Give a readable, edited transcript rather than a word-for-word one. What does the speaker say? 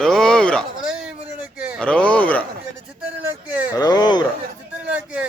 அரோகரா. மலை முருகனுக்கு. அரோகரா. சித்தர்களுக்கு. அரோகரா. சித்தர்களுக்கு.